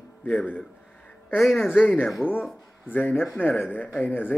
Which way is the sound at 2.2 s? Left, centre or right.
Left.